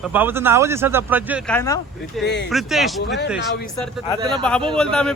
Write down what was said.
बाबूचं नावच विसरता. प्रज्ञ, काय नाव? प्रितेश. प्रितेश. प्रितेश. आता त्याला बाबू बोलता आम्ही.